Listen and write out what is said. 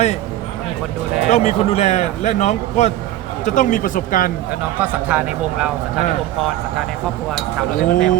มีคนดูแล ต้องมีคนดูแลและน้องก็จะต้องมีประสบการณ์ แล้วน้องก็ศรัทธาในวงเราศรัทธาในองค์กรศรัทธาในครอบครัวสาวน้อยเพชรบ้านแพงของ